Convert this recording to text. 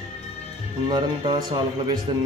Bunların daha sağlıklı beslenmesi.